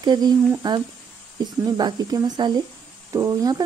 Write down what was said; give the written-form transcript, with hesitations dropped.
कर रही हूँ अब इसमें बाकी के मसाले। तो यहाँ पर।